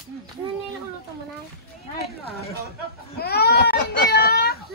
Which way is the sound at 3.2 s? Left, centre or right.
Left.